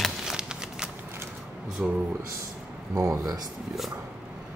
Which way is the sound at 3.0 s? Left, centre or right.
Right.